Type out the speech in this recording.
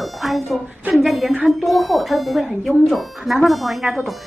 宽松，就你在里边穿多厚，它都不会很臃肿。南方的朋友应该都懂。